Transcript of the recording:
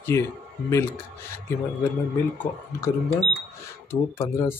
ये मिल्क, कि अगर मैं मिल्क को ऑन करूँगा तो वो 15।